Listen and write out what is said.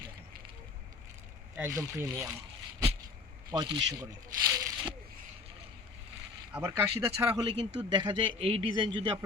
দেখেন একদম প্রিমিয়াম, 3500 করে। আবার কাশিদা ছাড়া হলে কিন্তু দেখা যায় এই ডিজাইন যদি আপনার।